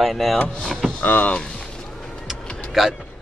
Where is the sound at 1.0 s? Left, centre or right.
Left.